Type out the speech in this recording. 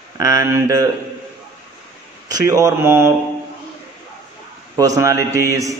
And three or more personalities.